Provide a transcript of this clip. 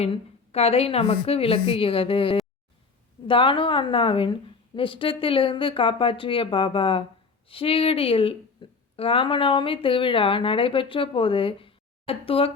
கதை நமக்கு விளக்குகிறது. தானு அண்ணாவின் நிஷ்டத்திலிருந்து காப்பாற்றிய பாபா. ஷீரடியில் ராமநவமி திருவிழா நடைபெற்ற போது தத்துவ.